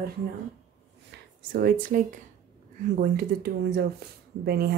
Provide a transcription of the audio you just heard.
So it's like going to the tombs of Beni.